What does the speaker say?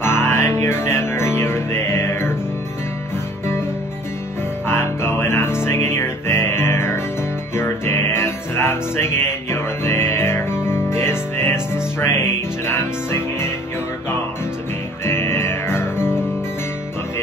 I'm you're never, you're there. I'm going, I'm singing, you're there. You're dancing, I'm singing, you're there. Is this the strange? And I'm singing, you're going to be there. Look.